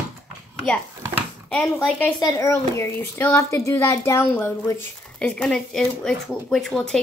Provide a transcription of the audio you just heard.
Yeah. And like I said earlier, you still have to do that download, which will take.